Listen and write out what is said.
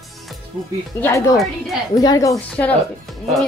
Spoopy. We gotta go. Already dead. We gotta go. Shut up.